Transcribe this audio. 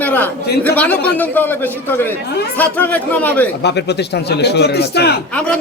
যে মানববন্ধন করা লাগবে শিক্ষকের, ছাত্ররা নামাবে। বাপের প্রতিষ্ঠান ছিল শুয়োরের বাচ্চা। আমরা।